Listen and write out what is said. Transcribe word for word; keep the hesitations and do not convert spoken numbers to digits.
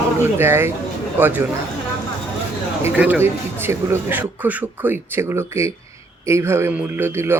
মূল্য দেয় কজনা। এই যে ওদের ইচ্ছেগুলোকে, সূক্ষ্ম সূক্ষ্ম ইচ্ছেগুলোকে এইভাবে মূল্য দিল।